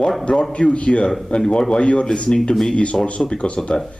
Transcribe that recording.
What brought you here and why you are listening to me is also because of that.